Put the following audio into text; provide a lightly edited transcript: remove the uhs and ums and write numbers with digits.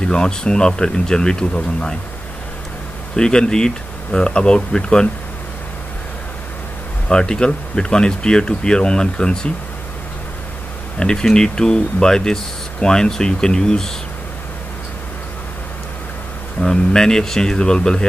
Launched soon after in January 2009. So you can read about Bitcoin article. Bitcoin is peer-to-peer online currency, and if you need to buy this coin, so you can use many exchanges available here.